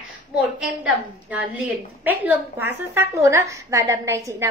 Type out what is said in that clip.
Một em đầm liền bét lông quá xuất sắc luôn á. Và đầm này chị nào.